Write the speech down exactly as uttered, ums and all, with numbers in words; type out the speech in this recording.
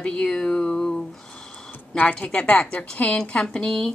W, no, I take that back. They're K and Company.